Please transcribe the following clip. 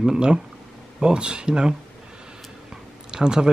Though, but you know, can't have.